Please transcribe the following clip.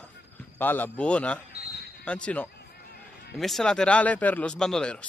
Palla buona, anzi no, è messa laterale per los Bandoleros.